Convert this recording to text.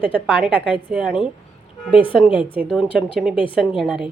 त्याच्यात पाणी टाकायचे आणि बेसन घ्यायचे. 2 चमचे मी बेसन घेणार आहे.